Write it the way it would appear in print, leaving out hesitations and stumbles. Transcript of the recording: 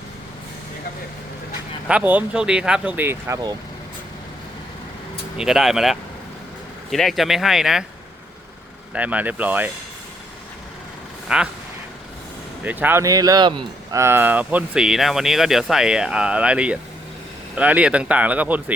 ครับผมโชคดีครับโชคดีครับผม นี่ก็ได้มาแล้ว ทีแรกจะไม่ให้นะ ได้มาเรียบร้อย อ่ะ เดี๋ยวเช้านี้เริ่ม พ่นสีนะ วันนี้ก็เดี๋ยวใส่รายละเอียดต่างๆ แล้วก็พ่นสี